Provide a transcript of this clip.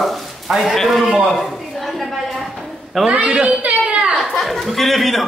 A íntegra não mostra. Ela não queria. Íntegra! Não queria vir, não.